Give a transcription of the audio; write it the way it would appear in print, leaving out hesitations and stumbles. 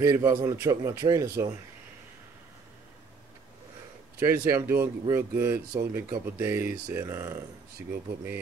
Paid if I was on the truck with my trainer, so. Trainer say I'm doing real good. It's only been a couple days, and she go put me.